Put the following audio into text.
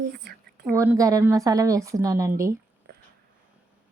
Own garam masala వేస్తున్నానండి.